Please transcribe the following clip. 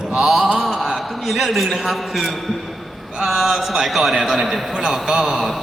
อ๋อ ก็มีเรื่องหนึ่งนะครับคือ สมัยก่อนเนี่ยตอนเด็กๆพวกเราก็